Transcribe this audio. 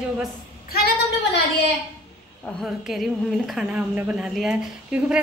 जो बस खाना तो हमने बना लिया है। और कह रही हूँ मम्मी ने खाना हमने बना लिया है, क्योंकि।